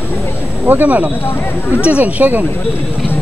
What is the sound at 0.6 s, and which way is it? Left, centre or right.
Speech, right.